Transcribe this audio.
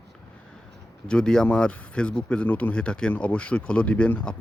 যদি আমার ফেসবুক পেজে নতুন হয়ে থাকেন অবশ্যই ফলো দিবেন।